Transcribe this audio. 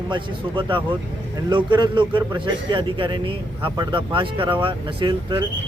कुटुंबाशी सोबत आहोत आणि लवकरात लवकर प्रशासकीय अधिकाऱ्यांनी हा पडदाफाश करावा, नसेल तर.